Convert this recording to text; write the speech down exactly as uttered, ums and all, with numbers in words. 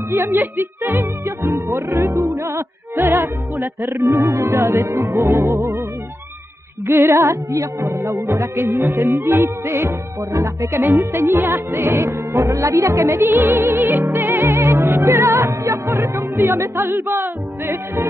Y a mi existencia sin fortuna trajo la ternura de tu voz. Gracias por la aurora que encendiste, por la fe que me enseñaste, por la vida que me diste. Gracias porque un día me salvaste.